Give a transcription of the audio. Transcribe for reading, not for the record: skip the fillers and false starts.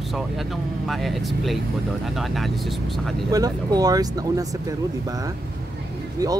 So, anong ma-explain mo doon? Ano analysis mo sa kanila Well, of dalawa? Course, nauna sa Peru, di ba? We all